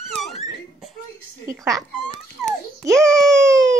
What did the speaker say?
You clap? Yay!